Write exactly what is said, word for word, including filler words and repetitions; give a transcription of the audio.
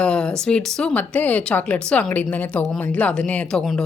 Sweets ಮತ್ತು chocolates ಅಂಗಡಿಯಿಂದನೇ ತೊಗೊಂಬಂದಿದ್ಲು, ಅದನ್ನೇ ತೊಗೊಂಡು.